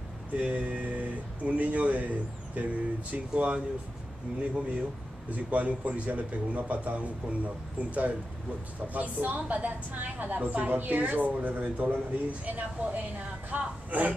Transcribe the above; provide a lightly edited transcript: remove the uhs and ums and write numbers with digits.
Un niño de 5 años, un hijo mío de 5 años, un policía le pegó una patada con la punta del zapato, His son by that time had like 5 lo tiró al years, piso, le reventó la nariz. And a cop.